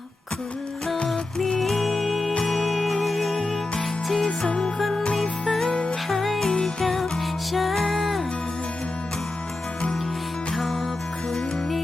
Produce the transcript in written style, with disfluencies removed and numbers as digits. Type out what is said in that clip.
คุณโลกนี้ ที่ส่งคนมีฝันให้กับฉัน ขอบคุณใน